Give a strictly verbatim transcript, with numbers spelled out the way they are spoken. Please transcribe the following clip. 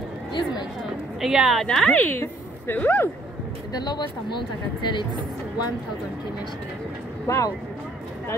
Use my phone. Yeah, nice. Ooh. The lowest amount I can tell it's one thousand Kenya shillings. Wow.